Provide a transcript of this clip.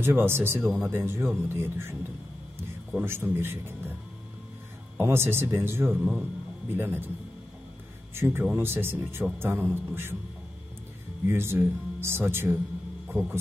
Acaba sesi de ona benziyor mu diye düşündüm. Konuştum bir şekilde. Ama sesi benziyor mu bilemedim. Çünkü onun sesini çoktan unutmuşum. Yüzü, saçı, kokusu.